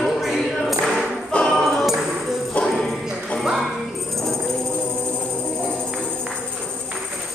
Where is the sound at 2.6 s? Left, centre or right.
Centre.